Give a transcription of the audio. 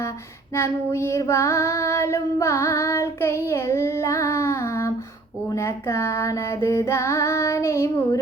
நான் உயிர் வாழும் வாழ்க்கை எல்லாம் உனக்கானது தானே.